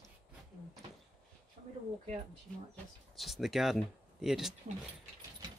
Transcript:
Want me to walk out and she might just... It's just in the garden. Yeah, just...